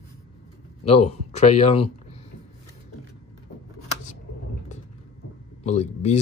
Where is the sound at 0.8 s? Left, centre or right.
Centre.